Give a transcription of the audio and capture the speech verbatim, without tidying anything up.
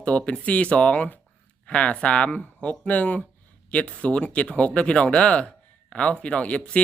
ตัวเป็นสี่สอง ห้าสามหกหนึ่งเจ็ดศูนย์เจ็ดหกเด้อพี่น้องเด้อเอาพี่น้อง FC.